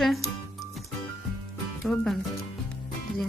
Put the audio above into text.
Робимо.